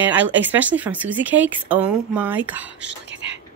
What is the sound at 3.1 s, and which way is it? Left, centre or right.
Speech, right.